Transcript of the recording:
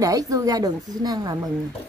Để tôi ra đường xin ăn là mừng.